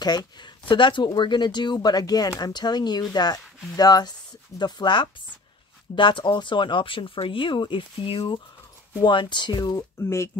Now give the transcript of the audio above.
Okay, so that's what we're gonna do. But again, I'm telling you that the flaps, that's also an option for you if you want to make